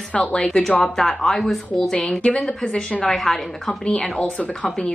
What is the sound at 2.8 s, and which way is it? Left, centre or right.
Speech, centre.